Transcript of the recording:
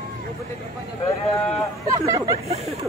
Sedia.